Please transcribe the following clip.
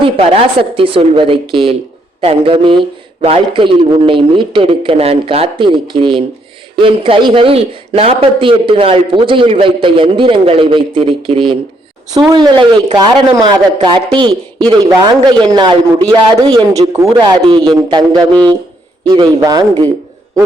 பராசக்தி சொல்வதை கேள். தங்கமே, வாழ்க்கையில் உன்னை மீட்டெடுக்க நான் காத்திருக்கிறேன். என் கைகளில் 48 நாள் பூஜையில் வைத்த யந்திரங்களை வைத்திருக்கிறேன். சூழ்நிலையை காரணமாக காட்டி இதை வாங்க என்னால் முடியாது என்று கூறாதே என் தங்கமே. இதை வாங்கு.